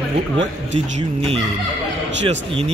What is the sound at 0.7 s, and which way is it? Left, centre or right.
Speech, right.